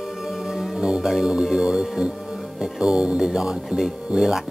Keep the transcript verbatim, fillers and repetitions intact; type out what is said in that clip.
And all very luxurious, and it's all designed to be relaxed.